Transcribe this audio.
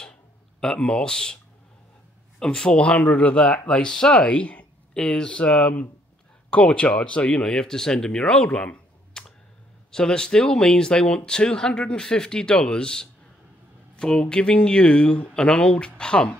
at Moss, and 400 of that, they say, is core charge. So, you know, you have to send them your old one. So that still means they want $250 for giving you an old pump.